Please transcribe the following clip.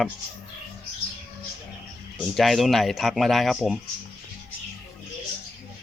สนใจตรงไหนทักมาได้ครับผม